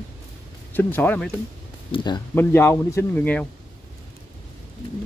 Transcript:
Xin xỏ là mê tín. Dạ. Mình giàu mình đi xin người nghèo.